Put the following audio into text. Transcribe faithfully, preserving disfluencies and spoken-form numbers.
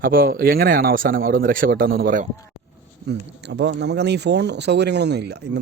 അപ്പോൾ എങ്ങനെയാണ് അവസാനം അവിടെ നിന്ന് രക്ഷപ്പെട്ടതെന്നൊന്ന് പറയാമോ? അപ്പോൾ നമുക്കന്ന് ഈ ഫോൺ സൗകര്യങ്ങളൊന്നും ഇല്ല. ഇന്ന്.